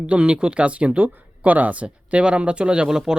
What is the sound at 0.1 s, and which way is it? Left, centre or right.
Speech, right.